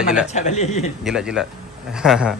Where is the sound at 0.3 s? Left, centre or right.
Centre.